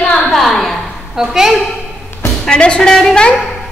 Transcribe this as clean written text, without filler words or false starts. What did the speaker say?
આવતા અહીંયા. Okay, understood everyone?